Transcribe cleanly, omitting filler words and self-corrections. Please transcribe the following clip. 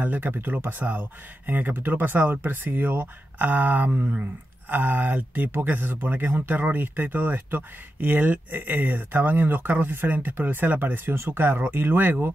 Del capítulo pasado. En el capítulo pasado él persiguió al tipo que se supone que es un terrorista y todo esto, y él estaban en dos carros diferentes, pero él se le apareció en su carro y luego.